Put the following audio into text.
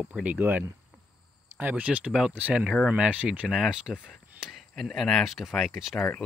Pretty good. I was just about to send her a message and ask if I could start.